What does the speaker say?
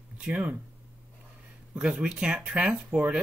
June, because we can't transport it.